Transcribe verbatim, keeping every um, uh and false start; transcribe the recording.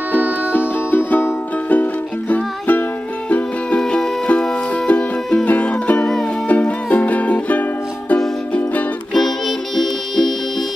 E kāhili. E kuʻu pili.